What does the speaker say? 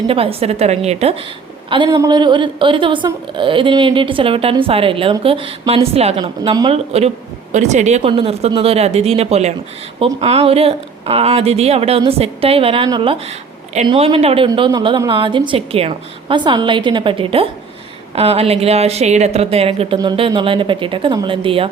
പരിസരത്തിറങ്ങിയിട്ട് അതിന് നമ്മളൊരു ഒരു ഒരു ദിവസം ഇതിന് വേണ്ടിയിട്ട് ചിലവിട്ടാലും സാരമില്ല. നമുക്ക് മനസ്സിലാക്കണം, നമ്മൾ ഒരു ചെടിയെ കൊണ്ട് നിർത്തുന്നത് ഒരു അതിഥീനെ പോലെയാണ്. അപ്പം ആ അതിഥി അവിടെ ഒന്ന് സെറ്റായി വരാനുള്ള എൻവയോൺമെൻറ്റ് അവിടെ ഉണ്ടോ എന്നുള്ളത് നമ്മൾ ആദ്യം ചെക്ക് ചെയ്യണം. ആ സൺലൈറ്റിനെ പറ്റിയിട്ട് അല്ലെങ്കിൽ ആ ഷെയ്ഡ് എത്ര നേരം കിട്ടുന്നുണ്ട് എന്നുള്ളതിനെ പറ്റിയിട്ടൊക്കെ നമ്മൾ എന്ത് ചെയ്യുക?